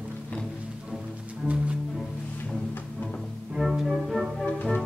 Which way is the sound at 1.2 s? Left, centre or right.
Right.